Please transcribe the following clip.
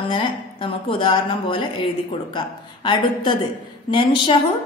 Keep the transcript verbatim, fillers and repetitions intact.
അങ്ങനെ നമുക്ക് ഉദാഹരണം പോലെ എഴുതി കൊടുക്കാം. അടുത്തത് നൻഷഹു.